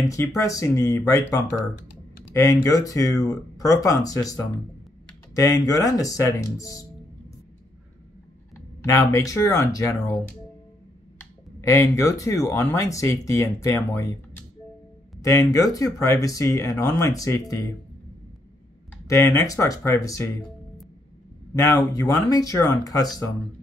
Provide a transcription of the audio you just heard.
And keep pressing the right bumper and go to Profile and System. Then go down to Settings. Now make sure you're on General and go to Online Safety and Family. Then go to Privacy and Online Safety. Then Xbox Privacy. Now you want to make sure you're on Custom.